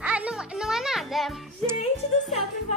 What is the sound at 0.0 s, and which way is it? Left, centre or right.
Music, centre.